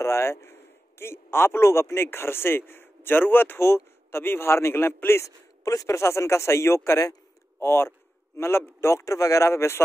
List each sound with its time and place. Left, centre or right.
0.0 s a man's voice: left
5.2 s a man's voice: left